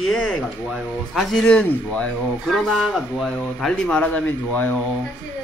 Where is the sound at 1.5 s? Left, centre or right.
Centre.